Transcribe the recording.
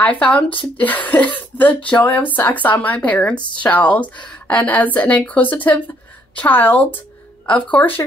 I found The Joy of Sex on my parents' shelves, and as an inquisitive child, of course you're